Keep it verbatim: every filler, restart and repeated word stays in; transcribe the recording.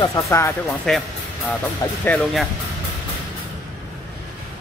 Xa xa cho các bạn xem à, tổng thể chiếc xe luôn nha.